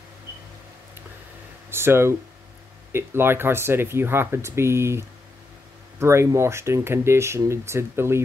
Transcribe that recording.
So, like I said, if you happen to be brainwashed and conditioned to believe